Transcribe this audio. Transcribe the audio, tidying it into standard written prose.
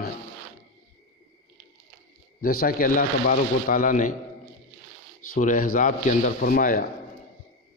है। जैसा कि अल्लाह तबारक व तआला ने सूरह अहज़ाब के अंदर फरमाया।